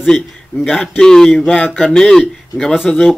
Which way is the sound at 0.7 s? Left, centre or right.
Centre.